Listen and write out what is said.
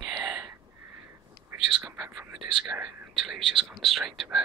Yeah. We've just come back from the disco and Jaloo's just gone straight to bed.